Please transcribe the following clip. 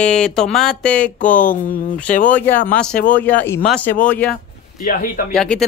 Tomate con cebolla, más cebolla y más cebolla. Y ají también. Y aquí tenemos.